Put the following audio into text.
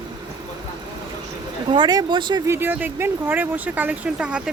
ঘরে বসে ভিডিও দেখবেন, ঘরে বসে কালেকশনটা হাতে।